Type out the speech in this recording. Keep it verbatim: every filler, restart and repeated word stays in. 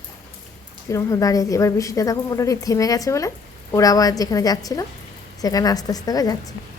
কীরকম সব দাঁড়িয়ে আছে। এবার বৃষ্টিটা দেখো মোটামুটি থেমে গেছে বলে ওরা আবার যেখানে যাচ্ছিলো সেখানে আস্তে আস্তে করে যাচ্ছে।